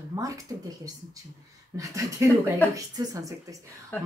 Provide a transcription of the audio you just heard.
Маркетинг гэж ярьсан чинь надад тэр үг аягүй хэцүү сонсогддог.